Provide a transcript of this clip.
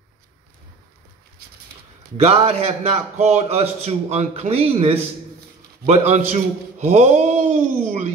God hath not called us to uncleanness, but unto holiness.